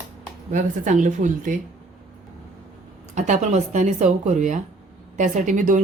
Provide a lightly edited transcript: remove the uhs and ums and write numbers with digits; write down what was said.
बघा कसं चांगलं फुलते. आता आपण मस्तानी सर्व करूया. त्यासाठी मी 2